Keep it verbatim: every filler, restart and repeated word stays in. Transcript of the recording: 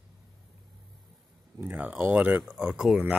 You got all that uh,